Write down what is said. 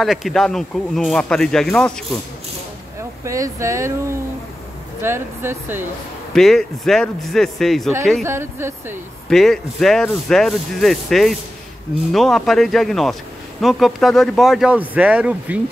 Que dá no aparelho diagnóstico? É o P0016. P016, ok? 0016. P0016 no aparelho diagnóstico. No computador de bordo é o 020.